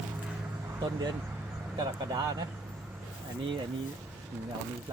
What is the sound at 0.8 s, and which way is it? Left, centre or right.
Speech, right.